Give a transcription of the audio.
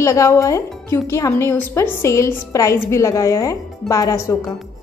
लगा हुआ है क्योंकि हमने उस पर सेल्स प्राइस भी लगाया है 1200 का।